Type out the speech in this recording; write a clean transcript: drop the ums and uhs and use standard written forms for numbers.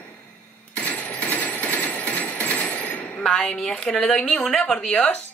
Madre mía, es que no le doy ni una, por Dios.